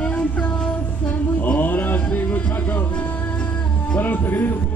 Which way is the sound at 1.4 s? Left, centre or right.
Left.